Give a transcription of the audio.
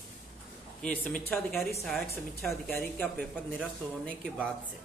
कि समीक्षा अधिकारी, सहायक समीक्षा अधिकारी का पेपर निरस्त होने के बाद से।